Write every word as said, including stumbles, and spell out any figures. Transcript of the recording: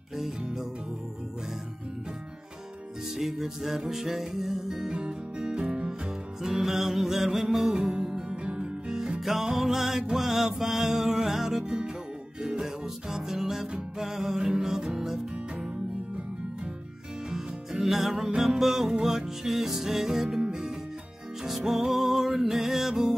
Playing low, and the secrets that we shared, the mountains that we moved, caught like wildfire out of control, till there was nothing left to burn and nothing left to prove. And I remember what she said to me, she swore it never.